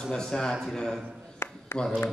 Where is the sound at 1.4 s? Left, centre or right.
Left.